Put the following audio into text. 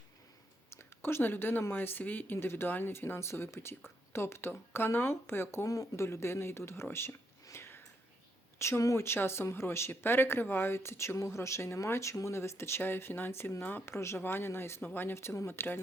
Кожна людина має свій індивідуальний фінансовий потік, тобто канал, по якому до людини йдуть гроші. Чому часом гроші перекриваються, чому грошей немає, чому не вистачає фінансів на проживання, на існування в цьому матеріальному